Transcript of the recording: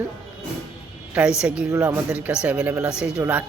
ট্রাইসাইকেলগুলো আমাদের কাছে অ্যাভেলেবেল আছে। এগুলো।